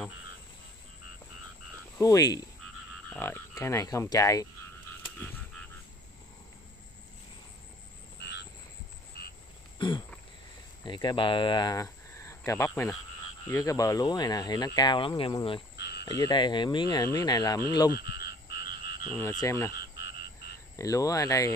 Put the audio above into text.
Khui. Rồi, cái này không chạy. Thì cái bờ cà bắp này nè, dưới cái bờ lúa này nè thì nó cao lắm nha mọi người. Ở dưới đây thì miếng này là miếng lung, mọi người xem nè. Thì lúa ở đây.